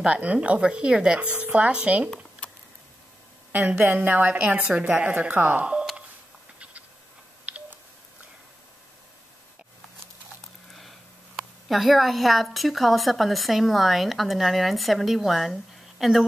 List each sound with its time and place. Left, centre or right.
0.0 s a woman's voice: right
3.5 s speech: right
7.5 s telephone dialing: right
10.4 s a sound: centre
11.7 s a woman's voice: centre